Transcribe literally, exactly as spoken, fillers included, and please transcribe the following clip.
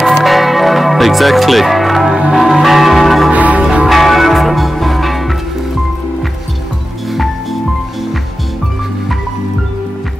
Exactly.